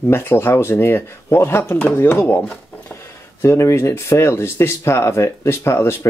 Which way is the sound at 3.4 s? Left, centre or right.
Left.